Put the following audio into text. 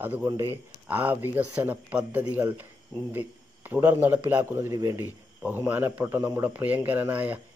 അതുകൊണ്ട് ആ വികസന പദ്ധതികൾ തുടർ നടപ്പിലാക്കുന്നതിന് വേണ്ടി ബഹുമാനപ്പെട്ട നമ്മുടെ പ്രിയങ്കരനായ.